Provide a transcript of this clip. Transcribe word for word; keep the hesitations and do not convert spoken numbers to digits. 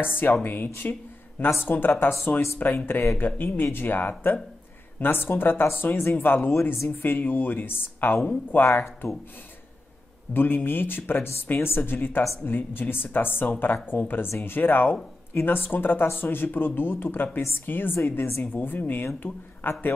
Parcialmente, nas contratações para entrega imediata, nas contratações em valores inferiores a um quarto do limite para dispensa de licitação para compras em geral e nas contratações de produto para pesquisa e desenvolvimento até